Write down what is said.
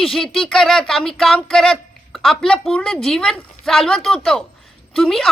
शेती करत, आम्ही काम करत आपलं पूर्ण जीवन चालवत होतो. तुम्ही.